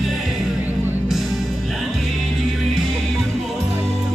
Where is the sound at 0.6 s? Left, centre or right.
Right.